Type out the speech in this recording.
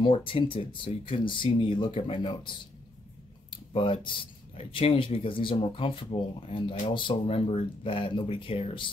More tinted, so you couldn't see me look at my notes. But I changed because these are more comfortable, and I also remembered that nobody cares.